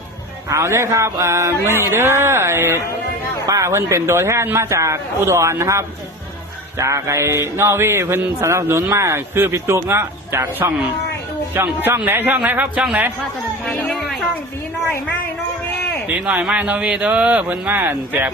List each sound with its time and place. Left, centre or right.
0.5 s a sound: right
11.6 s a man's voice: right
13.7 s speech: centre
16.0 s a man's voice: centre